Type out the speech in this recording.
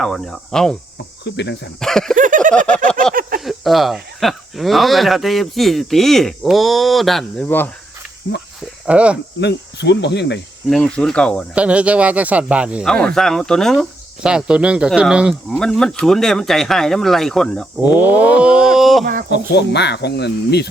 อันเดียว เอ้า คือเป็นจังซั่น เออ เอาก็แล้วแต่ FC สิตี โอ้ นั่นเห็นบ่ เออ 10 บ่ ยังไง 109 น่ะ จังไหนจะว่าจังซั่นบาดนี้ เอ้า ช้างตัวหนึ่ง ช้างตัวหนึ่งก็คือหนึ่ง มันสูนเด้ มันใจฮ้ายนะ มันไล่คนเนาะ โอ้ มาของ ความมาของเงินมี